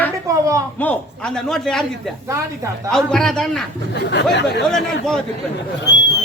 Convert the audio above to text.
எப்படி போவோம்? மோ, அந்த நோட்ல யாருக்கு? காந்தி தாத்தா. அவருக்கு வராதான்னா போய் பாரு, எவ்வளவு நாள் போக திருப்ப.